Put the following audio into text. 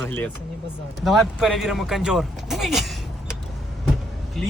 Наглец. Це не базар. Давай перевіримо кондьор.